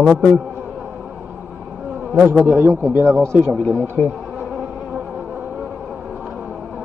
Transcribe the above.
Un peu. Là, je vois des rayons qui ont bien avancé, j'ai envie de les montrer.